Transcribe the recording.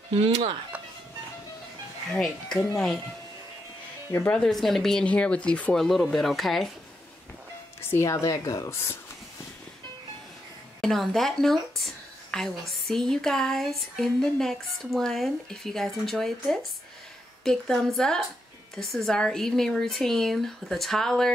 Mwah. All right, good night. Your brother's going to be in here with you for a little bit, okay? See how that goes. And on that note, I will see you guys in the next one. If you guys enjoyed this, big thumbs up. This is our evening routine with a toddler.